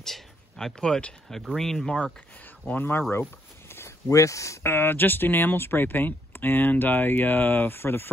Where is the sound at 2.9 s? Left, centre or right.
Left.